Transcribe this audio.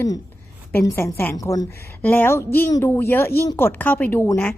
น เป็นแสนแสนคน แล้วยิ่งดูเยอะยิ่งกดเข้าไปดูนะ